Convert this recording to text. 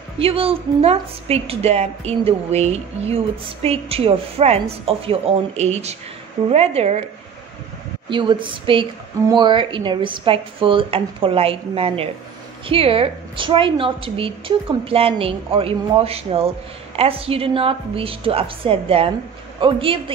You will not speak to them in the way you would speak to your friends of your own age. Rather, you would speak more in a respectful and polite manner. Here, try not to be too complaining or emotional, as you do not wish to upset them or give the